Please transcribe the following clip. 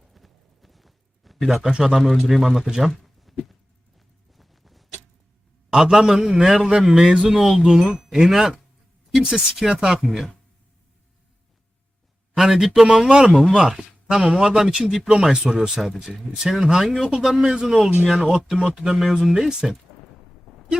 Bir dakika, şu adamı öldüreyim, anlatacağım. Adamın nerede mezun olduğunu kimse sikine takmıyor. Hani diploman var mı? Var. Tamam, o adam için diplomayı soruyor sadece. Senin hangi okuldan mezun oldun, yani ODTÜ MODTÜ'den mezun değilsen. Kim